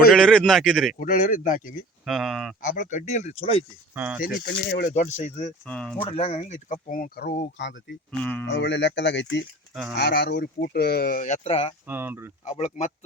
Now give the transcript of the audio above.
ಕೊಡಳಿರಿ ಇದನ್ನ ಹಾಕಿದ್ರಿ. ಕುಡಳಿರಿ ಇದನ್ನ ಹಾಕಿವಿ. ಆ ಬಳಿಕ ಅಡ್ಡಿ ಇಲ್ರಿ, ಚಲೋ ಐತಿ. ತೆನಿ ಪನಿ ಒಳ್ಳೆ ದೊಡ್ಡ ಸೈಜ್. ನೋಡ್ರಿ, ಹೆಂಗ ಐತಿ, ಕಪ್ಪು ಕರು ಕಾಣ್ತೈತಿ. ಅದು ಒಳ್ಳೆ ಲೆಕ್ಕದಾಗ ಐತಿ. 6-6.5 ಫೂಟ್ ಎತ್ತರ. ಹ್ಞೂ. ಆ ಬಳಿಕ ಮತ್ತ.